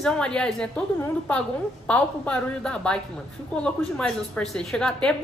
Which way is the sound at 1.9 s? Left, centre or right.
Centre.